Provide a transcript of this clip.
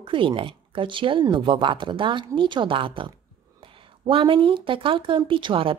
Câine, căci el nu vă va trăda niciodată. Oamenii te calcă în picioare.